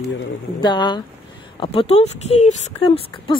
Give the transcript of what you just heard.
Да. А потом в Киевском.